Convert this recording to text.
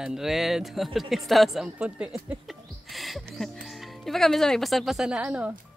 Red, orange, tapos ang puti. Di ba kami sa may pasan-pasan na ano?